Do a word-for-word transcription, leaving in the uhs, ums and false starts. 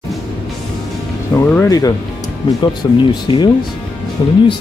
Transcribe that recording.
So we're ready to, we've got some new seals. So the new